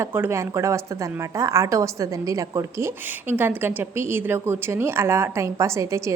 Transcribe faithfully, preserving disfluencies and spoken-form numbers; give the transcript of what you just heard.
లక్కోడు van కూడా వస్తుంది అనమాట, ఆటో వస్తుందండి లక్కోడికి. ఇంకా అందుకని చెప్పి ఈదిలో కూర్చొని అలా టైంపాస్ అయితే.